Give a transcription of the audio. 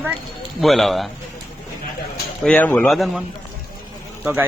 બોલ હવે તો યાર, બોલવા દે ને મને તો.